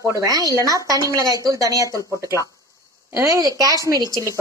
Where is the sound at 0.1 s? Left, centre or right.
Right.